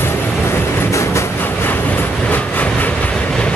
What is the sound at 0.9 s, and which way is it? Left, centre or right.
Train, left.